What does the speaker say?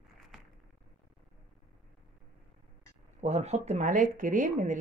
وهنحط معلقه كريم من.